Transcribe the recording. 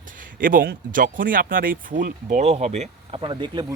এবং যখনই আপনার এই ফুল বড় হবে, আপনারা দেখলে।